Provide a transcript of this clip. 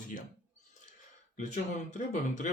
Роз'єм. Для чого він треба? Він треба.